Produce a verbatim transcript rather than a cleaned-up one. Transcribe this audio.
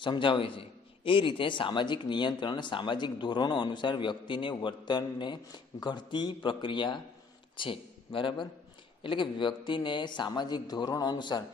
સમજાવે છે. એ રીતે સામાજિક નિયંત્રણ સામાજિક ધોરણો અનુસાર વ્યક્તિને વર્તનને ઘડતી પ્રક્રિયા છે, બરાબર? એટલે કે વ્યક્તિને સામાજિક ધોરણો અનુસાર.